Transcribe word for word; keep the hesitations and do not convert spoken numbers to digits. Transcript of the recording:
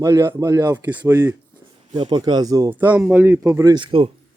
Маля, малявки свої я показував. Там малі побризкав.